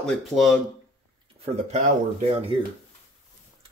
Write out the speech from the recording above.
Outlet plug for the power down here.